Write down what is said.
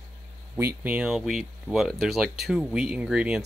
Wheat meal, wheat, what? There's like two wheat ingredients.